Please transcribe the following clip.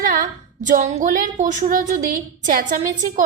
জঙ্গলের পশুরা যদি চেঁচামেচি।